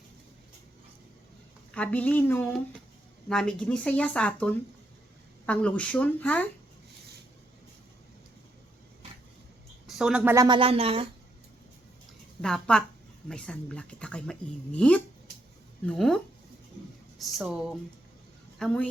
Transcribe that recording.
Abilino, nami gid ni saya sa aton pang lotion, ha? So, nagmala-mala na, dapat may sunblock kita kay mainit, no? So, amo.